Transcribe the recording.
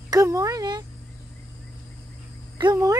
Good morning. Good morning.